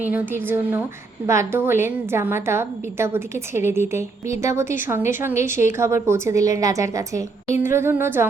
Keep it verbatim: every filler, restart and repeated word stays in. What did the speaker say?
মিনতির জন্য বাধ্য হলেন জামাতা বিদ্যাপতিকে ছেড়ে দিতে। বিদ্যাপতির সঙ্গে সঙ্গে সেই খবর পৌঁছে দিলেন রাজার কাছে। ইন্দ্রদ্যুম্ন।